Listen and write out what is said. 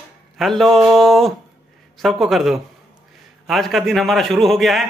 Hello सबको कर दो। आज का दिन हमारा शुरू हो गया है।